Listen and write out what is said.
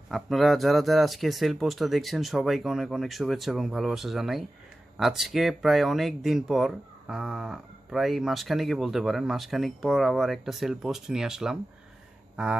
আপনারা যারা যারা আজকে সেল পোস্টটা দেখছেন সবাইকে অনেক অনেক শুভেচ্ছা এবং ভালোবাসা জানাই। আজকে প্রায় অনেক দিন পর, প্রায় মাসখানেকই বলতে পারেন, মাসখানেক পর আবার একটা সেল পোস্ট নিয়ে আসলাম।